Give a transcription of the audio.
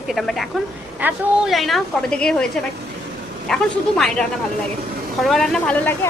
খেতাম, বাট এখন এত জানি না কবে থেকে হয়েছে, বাট এখন শুধু মায়ের রান্না ভালো লাগে, ঘরোয়া রান্না ভালো লাগে।